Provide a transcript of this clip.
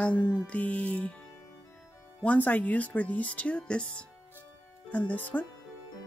And the ones I used were these two, this and this one.